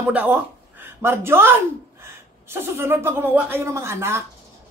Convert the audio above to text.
Mo da, oh. Marjon! Sa susunod pag gumawa kayo ng mga anak,